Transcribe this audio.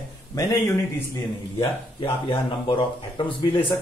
मैंने यूनिट इसलिए नहीं लिया कि आप यहां number of atoms भी ले सकते।